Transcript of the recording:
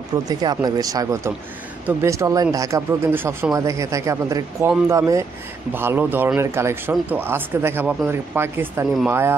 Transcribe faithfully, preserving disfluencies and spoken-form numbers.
Pro থেকে আপনাদের স্বাগতম। তো best online Dhaka pro কিন্তু সবসময় দেখে থাকে আপনাদের কম দামে ভালো ধরনের কালেকশন। তো আজকে দেখাবো আপনাদের পাকিস্তানি মায়া।